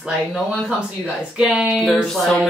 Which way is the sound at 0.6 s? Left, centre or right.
Centre.